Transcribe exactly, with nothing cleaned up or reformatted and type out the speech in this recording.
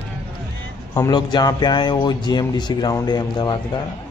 हम लोग जहाँ पे आए वो G M D C ground है अहमदाबाद का।